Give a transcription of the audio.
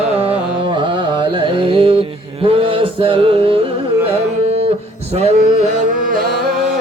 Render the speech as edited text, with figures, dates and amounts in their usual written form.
আলাইহি ওয়াসাল্লাম, সাল্লাল্লাহু।